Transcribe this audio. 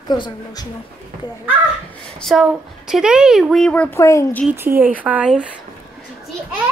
Girls are emotional. Get out of here. So today we were playing GTA 5. GTA.